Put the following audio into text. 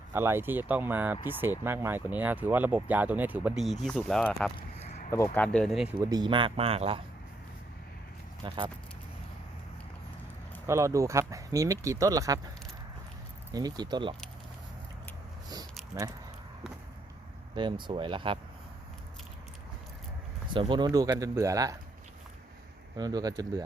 อะไรที่จะต้องมาพิเศษมากมายกว่านี้นะครับถือว่าระบบยาตัวนี้ถือว่าดีที่สุดแล้วครับ ระบบการเดินตัวนี้ถือว่าดีมากๆแล้ว นะครับ ก็รอดูครับ มีไม่กี่ต้นหรอกครับ มีไม่กี่ต้นหรอก นะ เริ่มสวยแล้วครับ ส่วนพวกนู้นดูกันจนเบื่อละ พวกนู้นดูกันจนเบื่อ